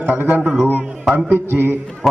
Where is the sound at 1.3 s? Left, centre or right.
Right.